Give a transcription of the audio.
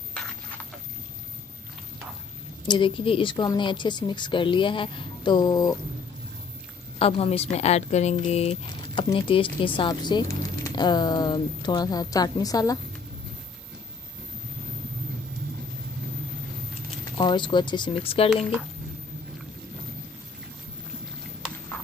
ये देखिए जी, इसको हमने अच्छे से मिक्स कर लिया है। तो अब हम इसमें ऐड करेंगे अपने टेस्ट के हिसाब से थोड़ा सा चाट मसाला और इसको अच्छे से मिक्स कर लेंगे।